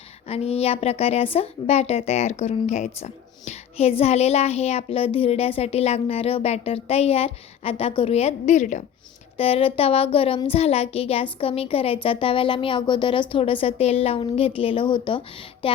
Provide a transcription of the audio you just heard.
आणि या प्रकारे असं बॅटर तयार करून घ्यायचं. हे झालेलं आहे आपलं धिरड्यासाठी लागणारं बॅटर तयार. आता करूयात धिरडं. तर तवा गरम झाला की गॅस कमी करायचा. तव्याला मी अगोदरच थोडंसं तेल लावून घेतलेलं होतं. त्या.